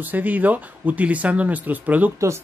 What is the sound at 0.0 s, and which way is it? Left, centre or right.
Speech, right.